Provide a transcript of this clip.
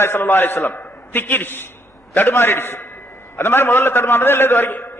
ஸல்லல்லாஹு அலைஹி வஸல்லம். திக்கிடுச்சு, தடுமாறிடுச்சு. அந்த மாதிரி முதல்ல தடுமாறுனதே இல்லை இது வரைக்கும்.